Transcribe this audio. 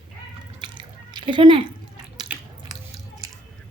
Khe ne.